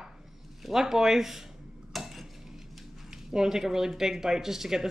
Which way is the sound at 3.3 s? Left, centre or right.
Centre.